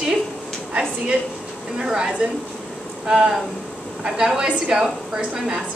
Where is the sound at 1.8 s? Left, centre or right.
Centre.